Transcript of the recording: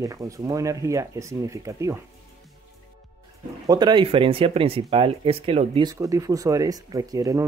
Y el consumo de energía es significativo. Otra diferencia principal es que los discos difusores requieren un